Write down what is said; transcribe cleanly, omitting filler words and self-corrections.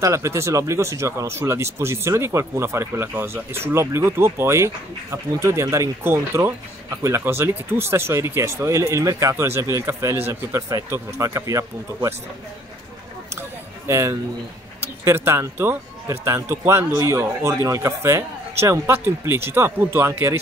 La pretesa e l'obbligo si giocano sulla disposizione di qualcuno a fare quella cosa e sull'obbligo tuo poi appunto di andare incontro a quella cosa lì che tu stesso hai richiesto, e il mercato, l'esempio del caffè è l'esempio perfetto per far capire appunto questo. Pertanto quando io ordino il caffè c'è un patto implicito, appunto anche.